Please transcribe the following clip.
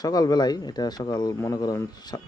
সকালবেলায়, এটা সকাল মনে করেন।